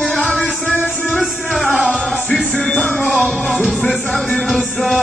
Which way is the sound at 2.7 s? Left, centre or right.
Left.